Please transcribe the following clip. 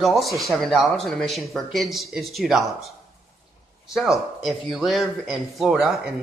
Adults is $7 and admission for kids is $2. So, if you live in Florida in